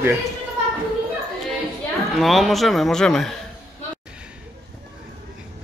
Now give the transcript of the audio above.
No, możemy, możemy.